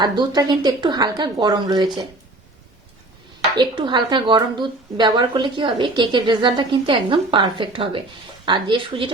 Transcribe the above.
আর দুধটা কিন্তু একটু হালকা গরম রয়েছে। একটু হালকা গরম দুধ ব্যবহার করলে কি হবে, কেকের রেজাল্টটা কিন্তু একদম পারফেক্ট হবে। আর যে সুজিটা